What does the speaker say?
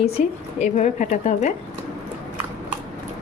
নিয়েছি, এভাবে ফেটাতে হবে।